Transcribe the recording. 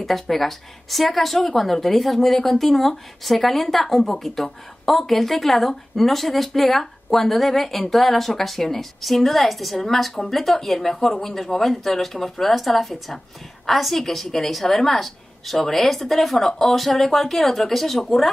Pegas. Si acaso que cuando lo utilizas muy de continuo se calienta un poquito o que el teclado no se despliega cuando debe en todas las ocasiones. Sin duda este es el más completo y el mejor Windows Mobile de todos los que hemos probado hasta la fecha. Así que si queréis saber más sobre este teléfono o sobre cualquier otro que se os ocurra,